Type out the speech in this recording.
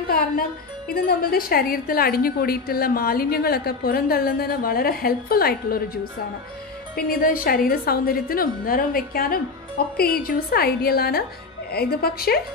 കാരണം ഇത് നമ്മളുടെ ശരീരത്തിൽ അടിഞ്ഞു കൂടിയിട്ടുള്ള മാലിന്യങ്ങളൊക്കെ പുറന്തള്ളുന്നതിന് വളരെ ഹെൽപ്ഫുൾ ആയിട്ടുള്ളൊരു ജ്യൂസാണ്. പിന്നെ ഇത് ശരീര സൗന്ദര്യത്തിനും നിറം വെക്കാനും ഒക്കെ ഈ ജ്യൂസ് ഐഡിയലാണ്. ഇത് പക്ഷേ